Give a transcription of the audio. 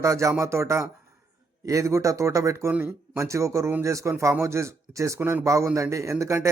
జామ తోట, ఏదిగుట్ట తోట పెట్టుకొని మంచిగా ఒక రూమ్ చేసుకొని ఫామ్ హౌస్ చేసుకున్నాను బాగుందండి. ఎందుకంటే.